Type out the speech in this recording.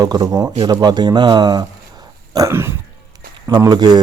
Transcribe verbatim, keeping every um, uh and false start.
அளவுக்கு இருக்கும். இதில் பார்த்தீங்கன்னா நம்மளுக்கு.